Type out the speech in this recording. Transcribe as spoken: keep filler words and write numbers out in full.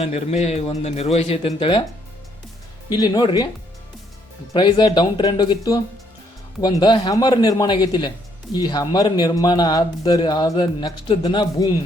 ನಿರ್ಮೆ ಒಂದು ನಿರ್ವಹಿಸೈತೆ ಅಂತೇಳಿ. ಇಲ್ಲಿ ನೋಡ್ರಿ, price down trend ಹೋಗಿತ್ತು, ಒಂದು ಹ್ಯಾಮರ್ ನಿರ್ಮಾಣ ಆಗೈತಿ ಇಲ್ಲಿ. ಈ ಹ್ಯಾಮರ್ ನಿರ್ಮಾಣ ಆದ ಆದ ನೆಕ್ಸ್ಟ್ ದಿನ ಬೂಮ್.